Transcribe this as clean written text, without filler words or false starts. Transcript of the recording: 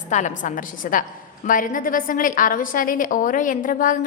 സ്ഥലം സന്ദർശിച്ചത്. വരുന്ന ദിവസങ്ങളിൽ അറവുശാലയിലെ ഓരോ യന്ത്രഭാഗങ്ങൾ.